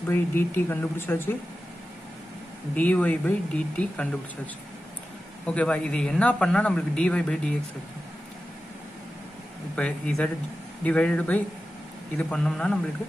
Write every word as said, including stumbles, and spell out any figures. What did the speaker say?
By DD கண்டுபிடிச்சாச்சு, dy by DD கண்டுபிடிச்சாச்சு. ஓகேவா? இது என்ன பண்ணால் நம்மளுக்கு dy by dx இருக்கும். இப்போ இதை டிவைடட் பை இது பண்ணோம்னா நம்மளுக்கு.